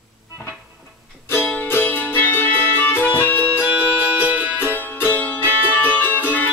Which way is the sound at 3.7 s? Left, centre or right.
Centre.